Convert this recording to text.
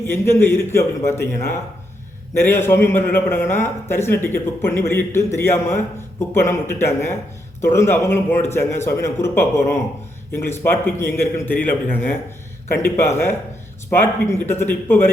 எங்கெங்கே இருக்குது அப்படின்னு பார்த்தீங்கன்னா, நிறையா சுவாமிமார்கள் என்ன பண்ணாங்கன்னா, தரிசன டிக்கெட் புக் பண்ணி வெளியிட்டு தெரியாமல் புக் பண்ணாமல் விட்டுட்டாங்க. தொடர்ந்து அவங்களும் போன் அடித்தாங்க, சுவாமி நாங்கள் குருப்பா போகிறோம், எங்களுக்கு ஸ்பாட் புக்கிங் எங்கே இருக்குன்னு தெரியல அப்படின்னாங்க. கண்டிப்பாக ஸ்பாட் புக்கிங் கிட்டத்தட்ட இப்போ.